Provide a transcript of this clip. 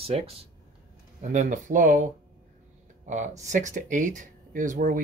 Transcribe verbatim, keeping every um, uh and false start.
Six. And then the flow, uh, six to eight is where we